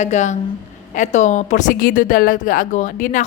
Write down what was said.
Talagang eto, porsigido talaga ako. Di na.